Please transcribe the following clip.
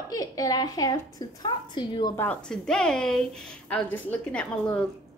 It that I have to talk to you about today. I was just looking at my little